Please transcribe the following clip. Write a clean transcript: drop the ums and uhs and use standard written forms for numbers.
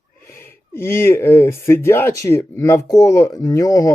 І сидячі навколо нього.